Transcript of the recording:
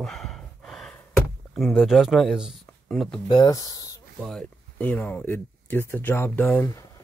The adjustment is not the best, but you know, it gets the job done.